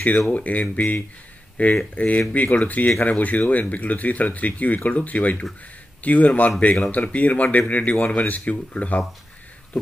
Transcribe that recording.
দেবো, NP equal to 3 এখানে বসিয়ে দেবো, NP equal to 3, তাহলে 3 Q equal to 3/2। Q এর মান পেয়ে গেলাম, তাহলে পি এর মান definitely 1 minus Q equal to half। তো।